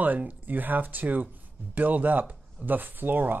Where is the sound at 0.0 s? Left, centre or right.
Right.